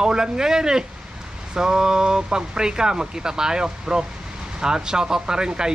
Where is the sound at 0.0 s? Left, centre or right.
Centre.